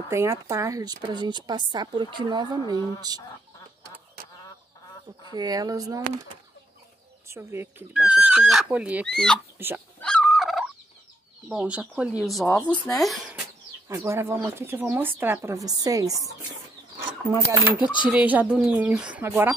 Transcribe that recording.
Tem a tarde pra gente passar por aqui novamente. Porque elas não... Deixa eu ver aqui debaixo, acho que eu já colhi aqui já. Bom, já colhi os ovos, né? Agora vamos aqui que eu vou mostrar pra vocês uma galinha que eu tirei já do ninho agora há